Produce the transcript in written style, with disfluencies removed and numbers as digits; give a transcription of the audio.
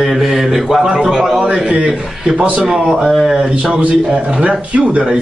Le quattro parole che possono, diciamo così, racchiudere.